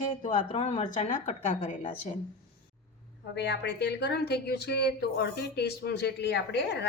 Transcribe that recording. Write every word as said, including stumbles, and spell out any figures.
તો આ ત્રણ મરચાંના કટકા કરેલા છે. હવે આપણે તેલ ગરમ થઈ ગયું છે, તો અડધી ટીસ્પૂન જેટલી આપણે.